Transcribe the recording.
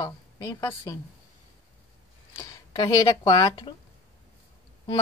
Bem facinho. Carreira 4, uma.